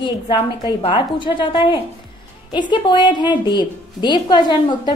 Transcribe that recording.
Exam में कई बार पूछा जाता है। इसके पोएट हैं देव। देव का जन्म उत्तर